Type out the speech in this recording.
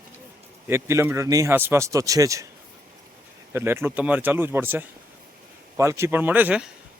1 કિલોમીટરની આસપાસ તો છે જ, એટલે એટલું તમારે ચાલવું જ પડશે. પાલખી પણ મળે છે.